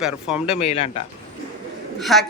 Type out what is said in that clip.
Performed മെയിലാണ്.